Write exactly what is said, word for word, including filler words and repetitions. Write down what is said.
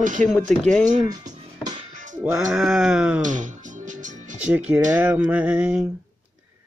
Came with the game. Wow. Check it out, man.